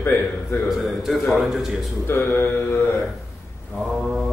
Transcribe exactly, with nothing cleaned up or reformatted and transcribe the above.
备了，这个对，这个讨论就结束了。对对对对对。哦。